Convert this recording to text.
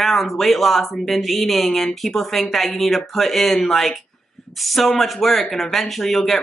Weight loss and binge eating, and people think that you need to put in like so much work and eventually you'll get